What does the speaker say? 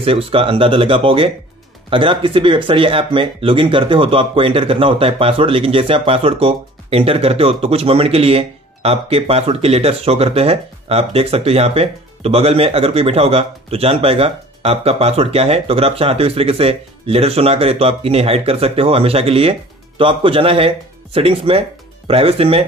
से उसका अंदाजा लगा पाओगे। अगर आप किसी भी वेबसाइट या ऐप में लॉगिन करते हो तो आपको एंटर करना होता है पासवर्ड, लेकिन जैसे आप पासवर्ड को एंटर करते हो तो कुछ मोमेंट के लिए आपके पासवर्ड के लेटर्स शो करते हैं, आप देख सकते हो यहाँ पे। तो बगल में अगर कोई बैठा होगा तो जान पाएगा आपका पासवर्ड क्या है। तो अगर आप चाहते हो इस तरीके से लेटर शो ना करे तो आप इन्हें हाइड कर सकते हो हमेशा के लिए। तो आपको जाना है सेटिंग्स में, प्राइवेसी में।